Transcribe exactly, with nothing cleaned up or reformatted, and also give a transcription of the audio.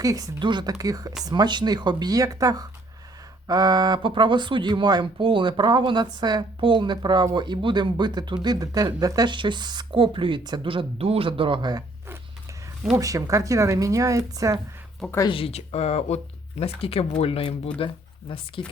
Якихось дуже таких смачних об'єктах. Е, По правосуддю маємо повне право на це, повне право, і будемо бити туди, де, те, де теж щось скоплюється, дуже-дуже дороге. В общем, картина не міняється. Покажіть, е, от наскільки больно їм буде. Наскільки.